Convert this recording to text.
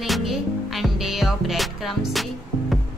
लेंगे अंडे और ब्रेड क्रम्ब से।